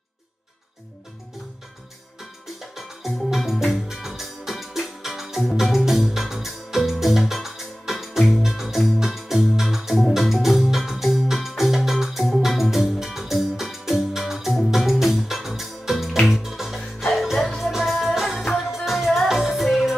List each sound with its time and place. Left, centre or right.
2.7 s music: centre